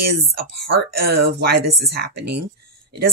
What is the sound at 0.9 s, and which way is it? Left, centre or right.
Speech, right.